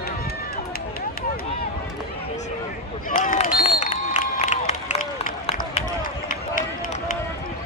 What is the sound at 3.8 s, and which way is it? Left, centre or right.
Run, left.